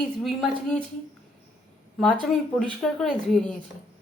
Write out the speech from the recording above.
রুই মাছ নিয়েছি। মাছ আমি পরিষ্কার করে ধুয়ে নিয়েছি।